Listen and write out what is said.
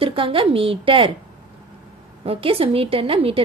கொடுத்துருக்காங்க? Metre. Okay, so மீட்டர்னா metre.